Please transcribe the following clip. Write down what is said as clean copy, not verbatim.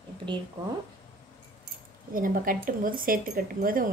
இப்படி இருக்கும். இது நம்ம கட்டும்போது சேர்த்து கட்டும்போது.